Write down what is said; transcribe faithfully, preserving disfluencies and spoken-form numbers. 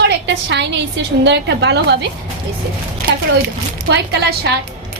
একটা শাইন হয়েছে, সুন্দর একটা ভালোভাবে হয়েছে। তারপরে ওই দেখুন, white colour shirt.